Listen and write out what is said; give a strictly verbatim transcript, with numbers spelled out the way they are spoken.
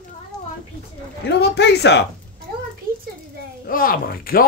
No, I don't want pizza today. You don't want pizza? I don't want pizza today. Oh my God.